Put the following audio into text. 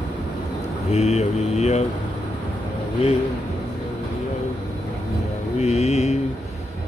Auē, auē, auē, auē, auē.